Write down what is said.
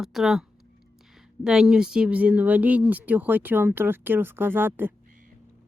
Завтра День осіб з інвалідністю. Хочу вам трошки розказати.